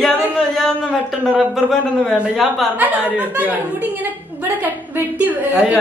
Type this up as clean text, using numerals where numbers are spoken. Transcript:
ഞാനൊന്നും വെട്ടണ്ട, rubber band ഒന്നും വേണ്ട. ഞാൻ പറഞ്ഞ മാതിരി വെട്ടിയാ മതി. മുടി ഇങ്ങനെ ഇവിടെ വെട്ടി.